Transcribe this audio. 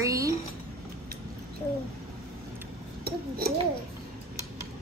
Three. 2. Look at this.